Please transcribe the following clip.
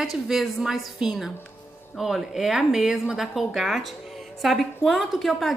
Vezes mais fina. Olha, é a mesma da Colgate. Sabe quanto que eu paguei?